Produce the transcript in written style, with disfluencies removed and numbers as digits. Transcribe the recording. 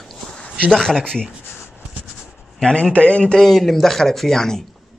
إيش دخلك فيه؟ يعني انت إيه اللي مدخلك فيه يعني؟